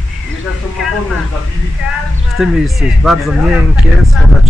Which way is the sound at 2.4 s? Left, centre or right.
Centre.